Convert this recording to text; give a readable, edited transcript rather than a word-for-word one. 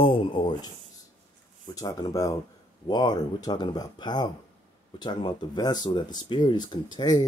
Own origins. We're talking about water. We're talking about power. We're talking about the vessel that the spirit is contained.